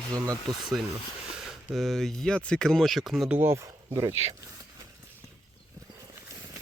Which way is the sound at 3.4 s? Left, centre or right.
Right.